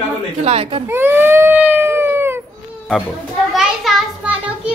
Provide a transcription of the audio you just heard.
खिलाया कर। अब तो गाइस आसमानों की।